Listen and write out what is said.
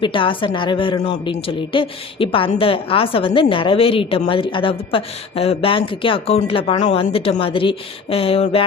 குறிப்பிட்ட ஆசை நிறைவேறணும் அப்படின்னு சொல்லிட்டு இப்போ அந்த ஆசை வந்து நிறைவேறிட்ட மாதிரி, அதாவது இப்போ பேங்க்குக்கே அக்கௌண்ட்டில் பணம் வந்துட்ட மாதிரி.